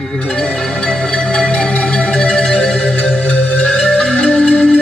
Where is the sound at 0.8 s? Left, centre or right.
Left.